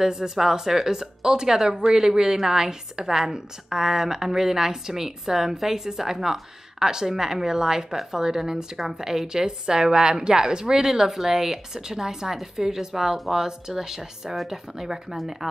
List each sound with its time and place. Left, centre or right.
0.0 s a woman's voice: centre
6.8 s a woman's voice: centre